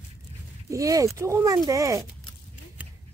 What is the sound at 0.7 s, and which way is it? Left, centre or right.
Speech, centre.